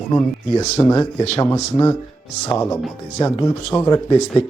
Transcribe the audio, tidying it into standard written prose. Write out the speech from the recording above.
Onun yasını yaşamasını sağlamalıyız. Yani duygusal olarak destek.